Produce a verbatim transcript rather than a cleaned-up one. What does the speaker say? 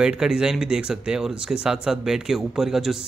Bed का design भी देख सकते हैं और इसके साथ साथ बेड के ऊपर का जो।